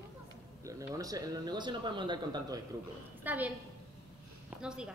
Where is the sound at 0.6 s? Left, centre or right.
Centre.